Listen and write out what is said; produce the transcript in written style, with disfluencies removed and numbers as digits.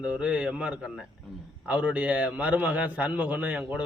ஒரு எம்ஆர் கண்ணன், அவருடைய மருமகன் சண்முகனும் என் கூட.